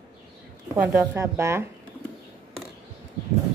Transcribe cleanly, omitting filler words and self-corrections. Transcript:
Quando acabar.